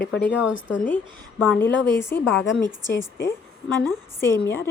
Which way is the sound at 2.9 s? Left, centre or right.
Centre.